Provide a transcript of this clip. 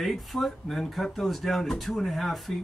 8 foot and then cut those down to 2.5 feet.